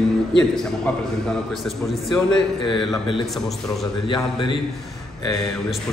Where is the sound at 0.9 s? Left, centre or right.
Centre.